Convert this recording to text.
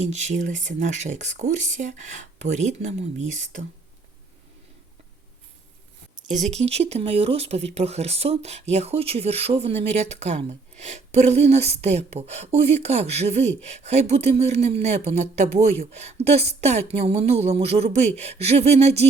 Закінчилася наша екскурсія по рідному місту. І закінчити мою розповідь про Херсон я хочу віршованими рядками. Перлина степу, у віках живи, хай буде мирним небо над тобою, достатньо в минулому журби, живи надія.